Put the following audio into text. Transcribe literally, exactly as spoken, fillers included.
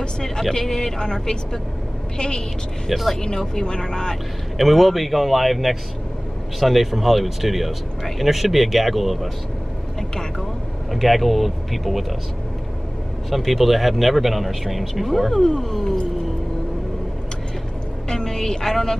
Posted, Yep. updated on our Facebook page Yes. to let you know if we went or not. And we will be going live next Sunday from Hollywood Studios. Right. And there should be a gaggle of us. A gaggle? A gaggle of people with us. Some people that have never been on our streams before. Ooh. And maybe, I don't know.